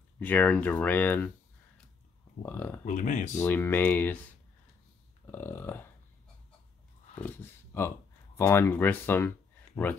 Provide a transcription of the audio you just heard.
Jarren Duran. Willie Mays. Willie Mays. Who's this? Oh, Vaughn Grissom, rookie.